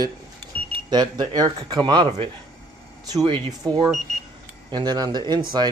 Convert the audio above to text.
That the air could come out of it. 284, and then on the inside.